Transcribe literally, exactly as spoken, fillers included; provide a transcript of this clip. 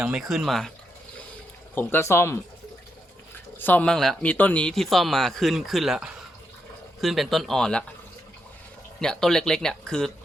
ยังไม่ขึ้นมา ผมก็ซ่อม ซ่อมบ้างแล้ว มีต้นนี้ที่ซ่อมมาขึ้นขึ้นแล้ว ขึ้นเป็นต้นอ่อนแล้ว เนี่ยต้นเล็ก ๆ เนี่ยคือ